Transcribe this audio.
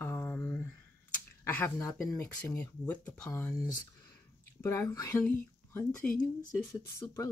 I have not been mixing it with the Pond's, but I really want to use this. It's super